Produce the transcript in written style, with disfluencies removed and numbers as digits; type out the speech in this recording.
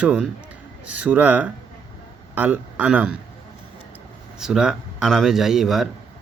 আসুন সূরা আল আনাম, সূরা আনামে যাই এবার।